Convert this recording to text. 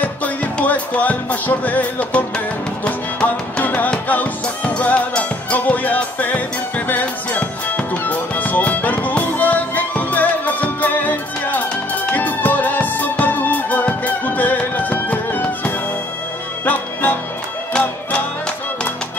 Estoy dispuesto al mayor de los tormentos. Ante una causa jugada no voy a pedir clemencia. Que tu corazón verdugo ejecute la sentencia. Que tu corazón verdugo ejecute la sentencia. Bla, bla, bla, bla, eso.